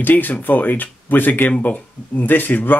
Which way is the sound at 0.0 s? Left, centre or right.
Left.